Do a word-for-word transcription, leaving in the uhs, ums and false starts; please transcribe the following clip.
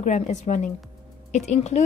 Is running. It includes